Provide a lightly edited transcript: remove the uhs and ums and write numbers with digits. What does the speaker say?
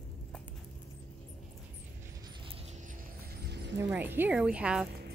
And then right here we have